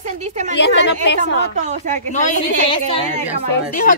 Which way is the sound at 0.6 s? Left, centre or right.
Left.